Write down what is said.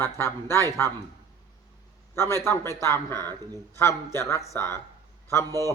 ติธรรมได้ธรรม ก็ไม่ต้องไปตามหาทีนี้ธรรมจะรักษาธัมโม